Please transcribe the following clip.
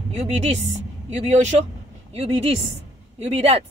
You be this, you be Osho, you be this, you be that.